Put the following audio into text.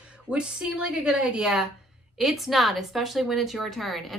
Which seemed like a good idea. It's not, especially when it's your turn. And